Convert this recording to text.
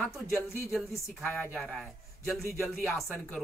तो जल्दी जल्दी सिखाया जा रहा है, जल्दी जल्दी आसन करो।